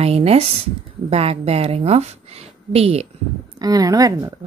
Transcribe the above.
Minus back bearing of DA, അങ്ങനെയാണ് വരുന്നത്.